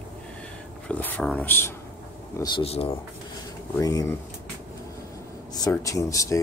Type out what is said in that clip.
For the furnace. This is a Rheem 13 stage.